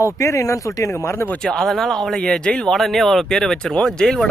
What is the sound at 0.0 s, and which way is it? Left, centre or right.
Speech, left.